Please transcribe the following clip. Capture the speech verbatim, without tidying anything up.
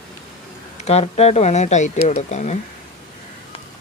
കറക്റ്റായിട്ട് വേണം ടൈറ്റ് ചെയ്ത് കൊടുക്കാൻ.